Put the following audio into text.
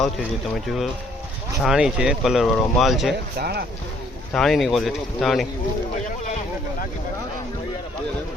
ભાવ થયો છે. તમે જુઓ, ધાણી છે, કલરવાળો માલ છે. ધાણીની ક્વોલિટી, ધાણી.